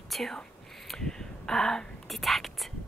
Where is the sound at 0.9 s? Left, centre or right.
Centre.